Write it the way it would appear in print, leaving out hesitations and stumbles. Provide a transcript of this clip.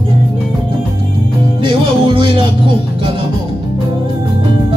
Niwe ulwila kunkalamo.